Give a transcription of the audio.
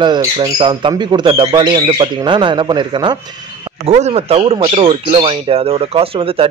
Friends, அந்த தம்பி கொடுத்த டப்பாலே வந்து பார்த்தீங்கன்னா நான் என்ன பண்ணியிருக்கேன்னா, கோதுமை தவிடு மாத்திரம் 1 கிலோ வாங்கிட்டேன். அதோட காஸ்ட் வந்து